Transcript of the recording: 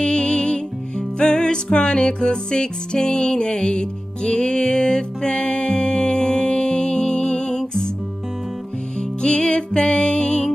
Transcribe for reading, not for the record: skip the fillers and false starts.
First Chronicles 16:8. Give thanks. Give thanks.